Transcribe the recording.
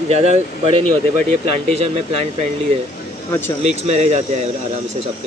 ज़्यादा बड़े नहीं होते, बट ये प्लांटेशन में प्लांट फ्रेंडली है। अच्छा। मिक्स में रह जाते हैं आराम से सबके।